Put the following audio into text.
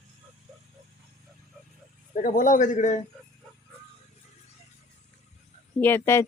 ते का बोलाव का तिकडे? येत आहेत.